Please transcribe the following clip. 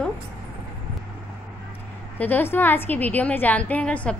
तो दोस्तों आज की वीडियो में जानते हैं अगर